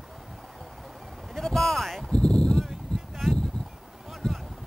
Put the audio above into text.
Is it a bye? No, he did that. One run.